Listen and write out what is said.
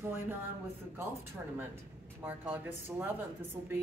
Going on with the golf tournament. Mark August 11th. This will be